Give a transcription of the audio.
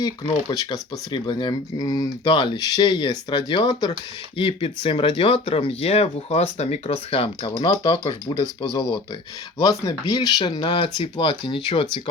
Кнопочка з посрібленням. Далі ще є радіатор, і під цим радіатором є вухаста мікросхемка. Вона також буде з позолотою. Власне, більше на цій платі нічого цікавого.